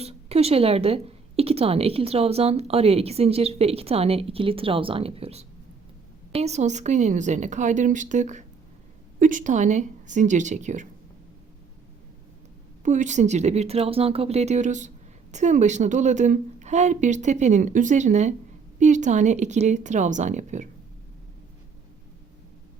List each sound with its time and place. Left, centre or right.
0.0 s a woman's voice: right
12.8 s a woman's voice: right